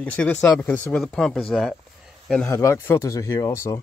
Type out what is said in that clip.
You can see this side because this is where the pump is at, and the hydraulic filters are here also.